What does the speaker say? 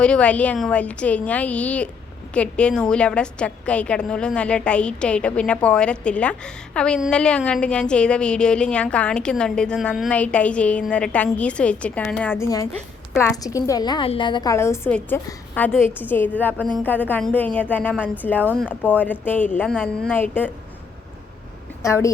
ഒരു വലി അങ്ങ് വലിച്ചു കഴിഞ്ഞാൽ ഈ കെട്ടിയ നൂലവിടെ സ്റ്റക്കായി കിടന്നോളും, നല്ല ടൈറ്റായിട്ട്, പിന്നെ പോരത്തില്ല. അപ്പോൾ ഇന്നലെ അങ്ങാണ്ട് ഞാൻ ചെയ്ത വീഡിയോയിൽ ഞാൻ കാണിക്കുന്നുണ്ട് ഇത് നന്നായി ടൈ ചെയ്യുന്നത് ടങ്കീസ് വെച്ചിട്ടാണ്. അത് ഞാൻ പ്ലാസ്റ്റിക്കിന്റെ അല്ല, അല്ലാതെ കളേഴ്സ് വെച്ച് അത് വെച്ച് ചെയ്തത്. അപ്പോൾ നിങ്ങൾക്കത് കണ്ടു കഴിഞ്ഞാൽ തന്നെ മനസ്സിലാവും, പോരത്തേ ഇല്ല, നന്നായിട്ട് അവിടെ.